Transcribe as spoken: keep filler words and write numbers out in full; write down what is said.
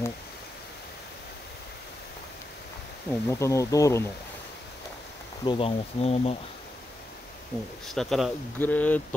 もう元の道路の路盤をそのままもう下からぐるーっと。